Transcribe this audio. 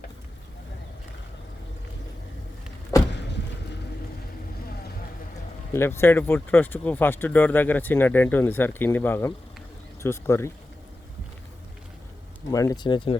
Left side foot రెస్ట్కు first door దగ్గర చిన్న dent ఉంది సార్, కింది భాగం చూసుకోర్రి. బండి చిన్న చిన్న.